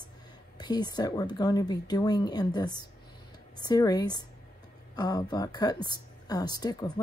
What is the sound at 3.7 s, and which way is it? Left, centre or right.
Speech, centre.